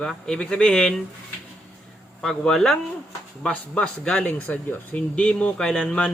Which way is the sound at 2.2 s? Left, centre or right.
Centre.